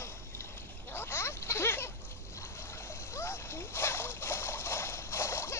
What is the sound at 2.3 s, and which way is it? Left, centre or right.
Splash, left.